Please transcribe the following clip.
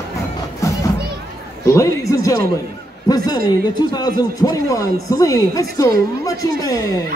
Ladies and gentlemen, presenting the 2021 Saline High School Marching Band.